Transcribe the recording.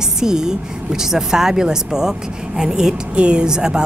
Sea, which is a fabulous book, and it is about